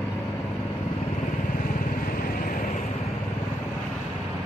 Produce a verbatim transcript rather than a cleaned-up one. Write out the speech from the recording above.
(no speech)